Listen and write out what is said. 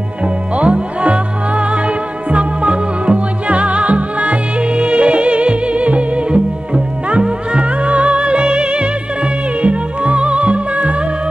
អូនខាហើយសំបន់មួយយ៉ាងឡៃ ដឹងថាលាស្រីរហូតណា។